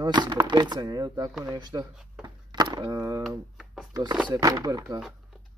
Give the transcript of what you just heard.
Nosi do pecanja ili tako nešto. To se sve pobrka.